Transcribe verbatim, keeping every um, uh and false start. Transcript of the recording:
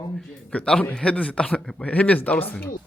그 따로 헤드셋 따로 헬멧 따로 쓰는 거.